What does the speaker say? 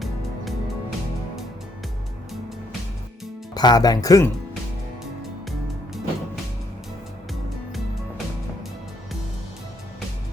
ผ่าแบ่งครึ่ง